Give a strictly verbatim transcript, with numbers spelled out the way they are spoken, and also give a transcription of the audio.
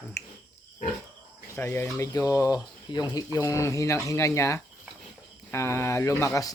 So, ayan, medyo yung, yung hinga, hinga niya ah, lumakas.